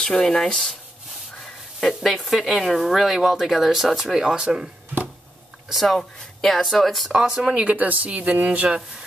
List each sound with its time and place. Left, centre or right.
0.0 s speech: centre
2.0 s speech: centre
5.7 s speech: centre
7.1 s speech: centre
7.6 s speech: right